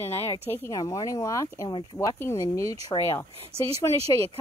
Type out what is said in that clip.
And I are taking our morning walk, and we're walking the new trail. So I just want to show you a